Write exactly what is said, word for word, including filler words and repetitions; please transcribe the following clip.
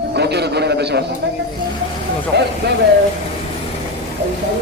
ご協力お願いいたします。はい、どうぞ。